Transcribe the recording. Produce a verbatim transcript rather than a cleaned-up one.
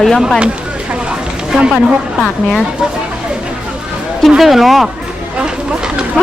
ยอมปัน ยอมปันหกปากเนี่ย กินเตอร์รอ